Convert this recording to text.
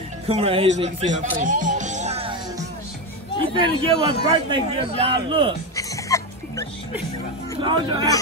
Come right here so you can see her face. She finna give us birthday gift, y'all. Look. Close your eyes.